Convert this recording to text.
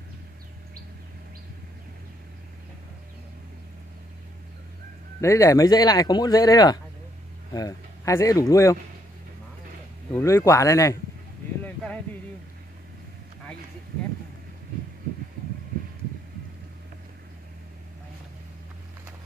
Đấy, để mấy rễ lại, có mỗi rễ đấy rồi. Hai rễ đủ nuôi không? Đủ nuôi quả đây này. Lên cắt hết đi đi. Hai rễ kép.